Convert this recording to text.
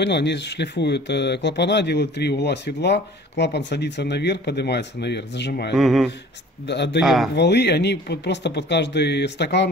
Понял, они шлифуют клапана, делают три угла седла, клапан садится наверх, поднимается наверх, зажимает. Отдаем валы, и они просто под каждый стакан.